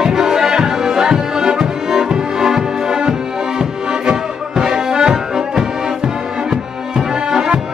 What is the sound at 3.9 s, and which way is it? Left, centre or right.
Music, centre.